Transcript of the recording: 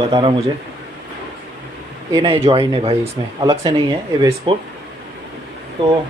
बताना मुझे। ये ना ये ज्वाइन है भाई, इसमें अलग से नहीं है ये वेस्टकोट। तो।